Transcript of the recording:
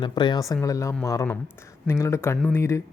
മനപ്രയാസങ്ങളെല്ലാം മാറണം. നിങ്ങളുടെ കണ്ണുനീര്.